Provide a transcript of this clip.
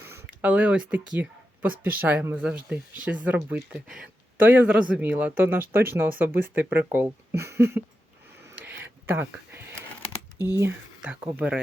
Але ось такі поспішаємо завжди щось зробити. То я зрозуміла, то наш точно особистий прикол. Так, і так, обережно.